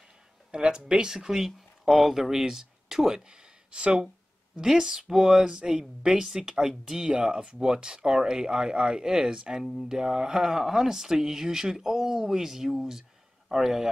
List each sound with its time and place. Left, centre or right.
0.5 s speech: right
1.3 s speech: centre
3.3 s a sound: right
4.6 s speech: centre
9.6 s speech: centre